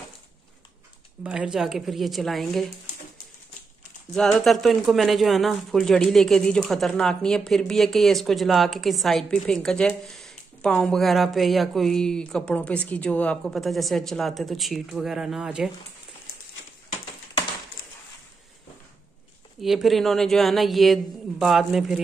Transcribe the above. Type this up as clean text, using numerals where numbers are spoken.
बाहर जाके फिर ये चलाएंगे। ज़्यादातर तो इनको मैंने जो है ना फुलझड़ी लेके दी जो ख़तरनाक नहीं है, फिर भी है कि ये इसको जला के कहीं साइड पे फेंका जाए, पाँव वगैरह पे या कोई कपड़ों पे, इसकी जो आपको पता जैसे चलाते तो छींट वगैरह ना आ जाए। ये फिर इन्होंने जो है ना ये बाद में फिर।